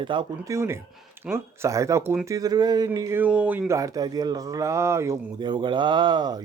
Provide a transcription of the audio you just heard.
ಕುಂತೀವ್ನಿ. ಸಾಯ್ತಾ ಕುಂತಿದ್ರೆ ನೀವು ಹಿಂಗೆ ಆಡ್ತಾ ಇದೆಯಲ್ಲ, ಅಯ್ಯೋ ಮೂದೇವ್ಗಳ.